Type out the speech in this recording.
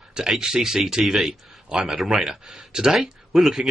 To HCCTV. I'm Adam Rayner. Today we're looking